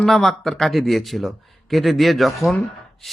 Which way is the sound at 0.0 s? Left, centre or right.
Centre.